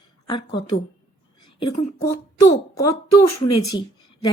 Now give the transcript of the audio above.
আর কত এরকম কত কত শুনেছি।